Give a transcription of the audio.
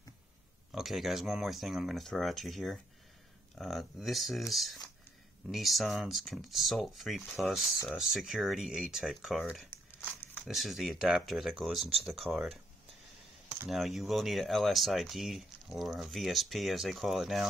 Okay guys, one more thing I'm going to throw at you here. This is Nissan's Consult 3 Plus Security A-type card. This is the adapter that goes into the card. Now you will need a LSID or a VSP as they call it now.